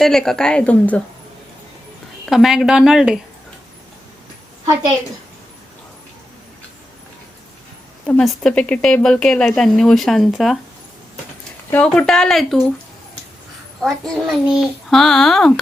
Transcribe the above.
Hotel आहे का काय आहे तुमचं? का मॅकडॉनल्ड आहे? हॉटेल. तर मस्तपैकी टेबल केलाय त्यांनी उशांचा. तेव्हा कुठं आलाय तू? हॉटेलमध्ये. हा.